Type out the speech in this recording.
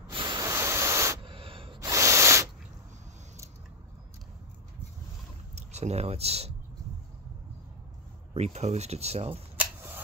So now it's reposed itself.